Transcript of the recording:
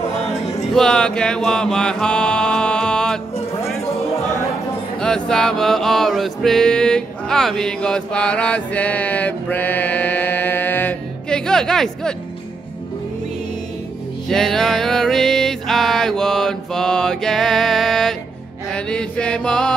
Work and warm my heart. A summer or a spring, amigos para siempre. Okay, good, guys, good. Januaries I won't forget, and it's famous.